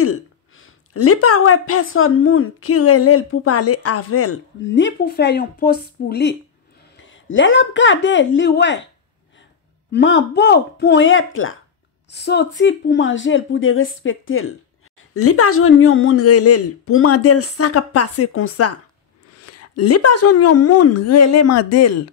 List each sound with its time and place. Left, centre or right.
0.0 s a woman's voice: left
9.8 s a woman's voice: left